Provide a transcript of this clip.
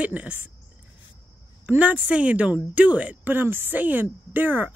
Witness. I'm not saying don't do it, but I'm saying there are